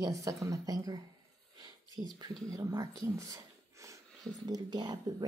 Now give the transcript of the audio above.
Gonna suck on my finger. See his pretty little markings. His little dab of